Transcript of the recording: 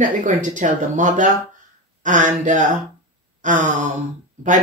Definitely going to tell the mother, and by